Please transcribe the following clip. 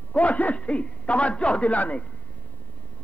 कोशिश थी तवज्जो दिलाने की।